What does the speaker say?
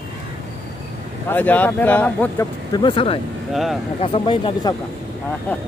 आज आपका मेरा नाम बहुत जब फेमस है। हाँ। कासम भाई नबी साहब का।